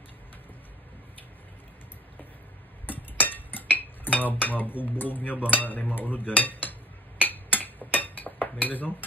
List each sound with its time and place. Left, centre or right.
2.9 s dishes: left
5.5 s a sound: left
7.2 s cutlery: left